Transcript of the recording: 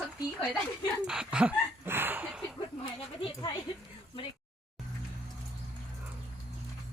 ปีข่อยได้ ผิดกฎหมายในประเทศไทยไม่ได้